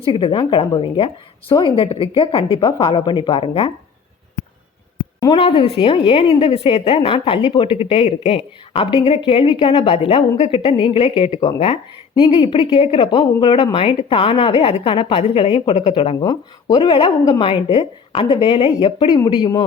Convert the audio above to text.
முடிச்சுக்கிட்டு தான் கிளம்புவீங்க. ஸோ இந்த ட்ரிக்கை கண்டிப்பாக ஃபாலோ பண்ணி பாருங்கள். மூணாவது விஷயம், ஏன் இந்த விஷயத்தை நான் தள்ளி போட்டுக்கிட்டே இருக்கேன் அப்படிங்கிற கேள்விக்கான பதிலை உங்ககிட்ட நீங்களே கேட்டுக்கோங்க. நீங்கள் இப்படி கேட்குறப்போ உங்களோட மைண்ட் தானாகவே அதுக்கான பதில்களையும் கொடுக்க தொடங்கும். ஒருவேளை உங்கள் மைண்டு அந்த வேலை எப்படி முடியுமோ